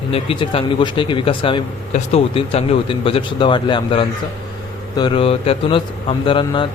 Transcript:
ही नक्कीच एक चांगली गोष्ट आहे की विकास कामे जास्त होतील, चांगले होतील. बजेटसुद्धा वाढलं आहे आमदारांचं, तर त्यातूनच आमदारांना.